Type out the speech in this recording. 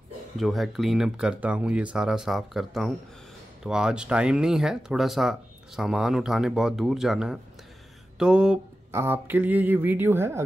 जो है clean up करता हूँ, ये सारा साफ़ करता हूँ। तो आज टाइम नहीं है, थोड़ा सा सामान उठाने बहुत दूर जाना है, तो आपके लिए ये वीडियो है।